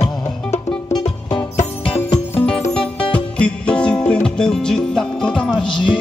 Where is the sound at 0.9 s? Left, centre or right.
Left.